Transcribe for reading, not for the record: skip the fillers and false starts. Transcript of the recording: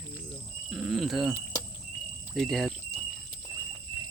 তো এই দেখা।